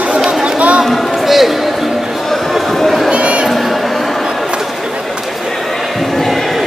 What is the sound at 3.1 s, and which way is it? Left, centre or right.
Crowd, right.